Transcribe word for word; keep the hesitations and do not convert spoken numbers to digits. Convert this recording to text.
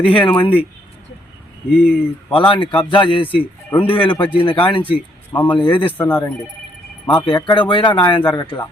పదిహేను మంది ఈ పొలాన్ని కబ్జా చేసి రెండు వేల పద్దెనిమిది కానించి మమ్మల్ని వేధిస్తున్నారండి. మాకు ఎక్కడ పోయినా న్యాయం జరగట్లా.